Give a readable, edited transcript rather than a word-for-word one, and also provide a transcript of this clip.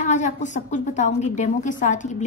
आज आपको सब कुछ बताऊंगी डेमो के साथ ही।